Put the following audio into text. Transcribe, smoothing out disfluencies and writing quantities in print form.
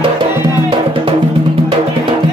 (no speech)